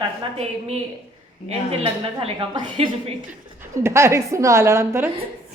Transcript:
ना ते मी यांचे लग्न झाले का मग मी. डायरेक्ट सुना आल्यानंतरच.